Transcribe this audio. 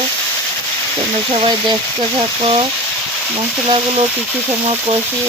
তোমরা সবাই দেখতে থাকো। মশলাগুলো কিছু সময় কষিয়ে।